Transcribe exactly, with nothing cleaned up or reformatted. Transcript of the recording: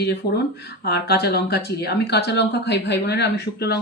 জিরে ফোড়ন আর কাঁচা লঙ্কা চিড়ে। আমি কাঁচা লঙ্কা খাই ভাই বোনেরা, আমি শুকনো লঙ্কা।